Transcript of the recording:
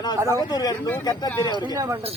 பக்கத்து ஊருக்காரர் கரெக்டா தெரியும் அவருக்கு. என்ன பண்றது?